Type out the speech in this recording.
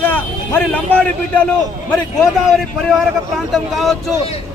మరి లంబాడి బిడ్డలు మరి గోదావరి పరివారక ప్రాంతం కావచ్చు.